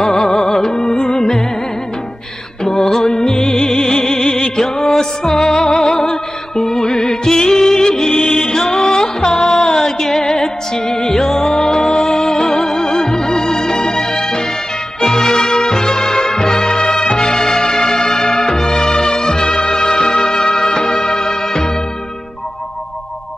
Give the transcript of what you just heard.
마음에 못 이겨서 울기도 하겠지요.